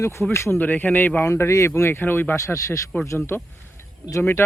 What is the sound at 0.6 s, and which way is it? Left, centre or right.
Speech, left.